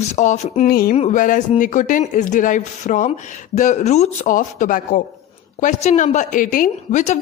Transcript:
Of neem, whereas nicotine is derived from the roots of tobacco. Question number 18. Which of